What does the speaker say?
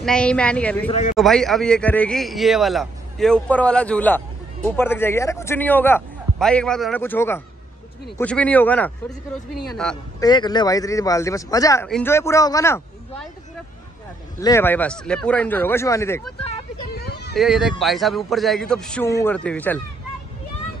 नहीं, मैं नहीं कर रही। तो भाई अब ये करेगी ये वाला, ये ऊपर वाला झूला, ऊपर तक जाएगी। अरे कुछ नहीं होगा भाई, एक बात बताना, कुछ होगा? कुछ भी नहीं होगा ना? थोड़ी सी खरोच भी नहीं आना। एक ले भाई तेरी बाल दी, बस मजा एंजॉय पूरा होगा ना? एंजॉय तो पूरा। ले भाई बस ले, पूरा एंजॉय होगा। शिवानी देख, ये देख भाई साहब ऊपर जाएगी तो शू करते हुए चल।